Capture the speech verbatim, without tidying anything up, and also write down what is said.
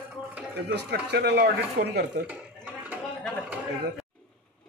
त्याचं structural audit कोण करतं त्याचं?